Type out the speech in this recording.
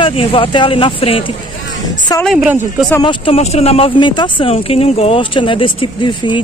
Eu vou até ali na frente. Só lembrando que eu só estou mostrando a movimentação. Quem não gosta, né, desse tipo de vídeo.